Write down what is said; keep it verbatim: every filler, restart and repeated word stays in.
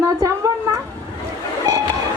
না চেম্বার না।